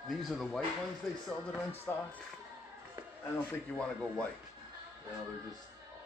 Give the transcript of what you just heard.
These are the white ones they sell that are in stock. I don't think you want to go white. You know, they're just.